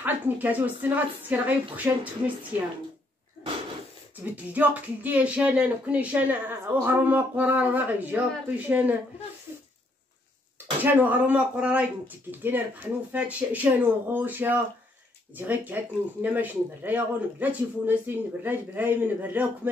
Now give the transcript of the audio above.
حالتني كاتو السن غتسكر غير بخشان تخميستيان تبدل وقت اللي شانا نكوني شانا وغروما قرار راه غيجابي شان وغروما قرار نتكلدينا ربحنو فات شانو غوشا ديغي كات نتنا ماش نبرا يا غون برا تيفوناسين نبرا بهايم نبرا.